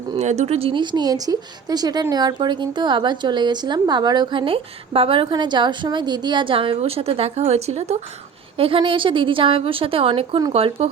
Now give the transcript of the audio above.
দুটো জিনিস নিয়েছি। তো সেটা নেওয়ার পরে কিন্তু আবার চলে গেছিলাম বাবার ওখানে। বাবার ওখানে যাওয়ার সময় দিদি আর জামাইবাবুর সাথে দেখা হয়েছিল। তো এখানে এসে দিদি জামাইবাবুর সাথে অনেকক্ষণ গল্প।